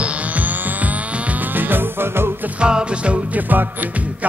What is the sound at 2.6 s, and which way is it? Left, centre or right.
Music, centre.